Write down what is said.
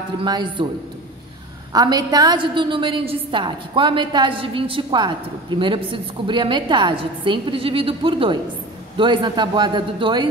Mais 8. A metade do número em destaque. Qual a metade de 24? Primeiro eu preciso descobrir a metade. Sempre divido por 2. 2 na tabuada do 2,